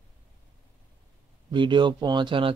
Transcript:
Video पहुंचाना।